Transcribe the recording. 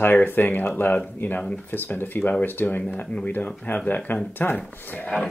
Entire thing out loud, and spend a few hours doing that, and we don't have that kind of time.